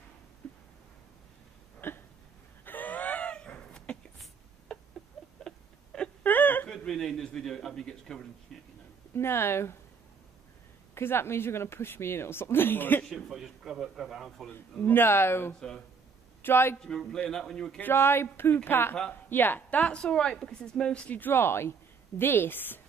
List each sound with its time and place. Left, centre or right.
0.4 s a sound: left
1.8 s hiccup: left
2.6 s a sound: left; by 4.9 s centre
5.2 s rodents: centre
6.2 s whimper: left
6.9 s a man's voice: centre
9.1 s a woman's voice: left
11.0 s a woman's voice: left
13.1 s a man's voice: centre
14.5 s a woman's voice: left
16.8 s a man's voice: centre
17.7 s a woman's voice: left; by 21.2 s centre
21.2 s a woman's voice: left